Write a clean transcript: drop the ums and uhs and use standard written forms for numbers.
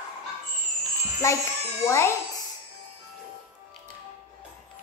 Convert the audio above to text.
Like, what?